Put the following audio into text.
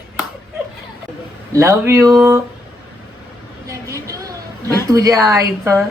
Love you. तुझ्या आईचं.